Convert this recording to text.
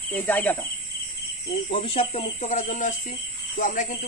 এই জায়গাটা এই অভিশপ্ত মুক্ত করার জন্য আসছি। তো আমরা কিন্তু।